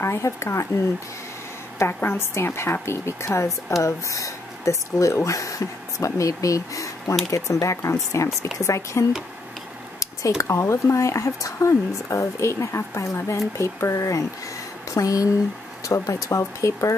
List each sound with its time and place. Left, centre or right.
0.0 s a woman's voice: left
1.8 s a woman's voice: left
3.3 s speech: left
10.2 s speech: left